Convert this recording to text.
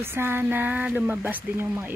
Sana lumabas din yung mga